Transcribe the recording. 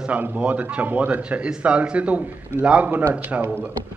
साल बहुत अच्छा, बहुत अच्छा, इस साल से तो लाख गुना अच्छा होगा।